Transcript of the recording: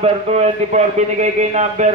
Number 24, binigay kay number